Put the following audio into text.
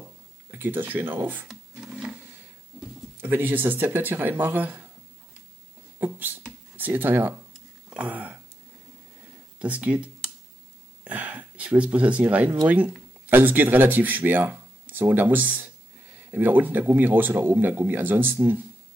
Da geht das schön auf. Wenn ich jetzt das Tablet hier reinmache, ups, seht ihr ja, das geht, ich will es bloß jetzt nicht reinwürgen, also es geht relativ schwer. So, und da muss entweder unten der Gummi raus oder oben der Gummi. Ansonsten